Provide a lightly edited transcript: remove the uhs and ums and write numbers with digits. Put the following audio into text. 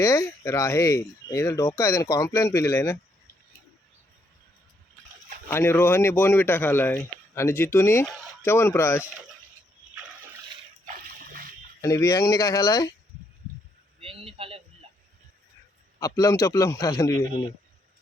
राहील. हे डोका आहे, त्याने कॉम्प्लेन पिलेलं आहे ना. आणि रोहननी बोर्नव्हिटा खालाय आणि जितूनी च्यवनप्राश आणि विहंगनी काय खालाय? आपलम चपलम खाला विहंगनी.